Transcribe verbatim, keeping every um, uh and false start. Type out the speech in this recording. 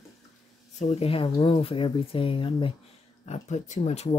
So we can have room for everything. I may, I put too much water.